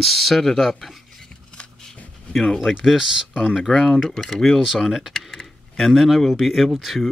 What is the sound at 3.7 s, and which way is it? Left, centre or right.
Speech, centre.